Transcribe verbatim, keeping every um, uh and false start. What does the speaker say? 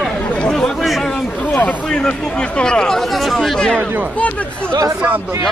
Топи наступні сто грам. Вон отсюда.